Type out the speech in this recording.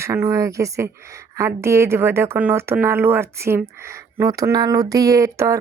হয়ে গেছে। আর দিয়ে দিব দেখো নতুন আলু আর সিম। নতুন আলু দিয়ে।